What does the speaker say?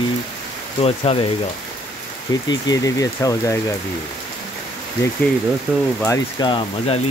तो अच्छा रहेगा, खेती के लिए भी अच्छा हो जाएगा अभी। देखिए दोस्तों, बारिश का मज़ा।